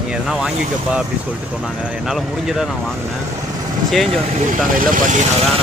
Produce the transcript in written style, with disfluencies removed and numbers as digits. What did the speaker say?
நீ எதனா வாங்கிக்கப்பா அப்படின்னு சொல்லிட்டு சொன்னாங்க. என்னால் முடிஞ்சதை நான் வாங்கினேன். சேஞ்ச் வந்துட்டு கொடுத்தாங்க. இல்லை பாட்டி நான் வேணாம்.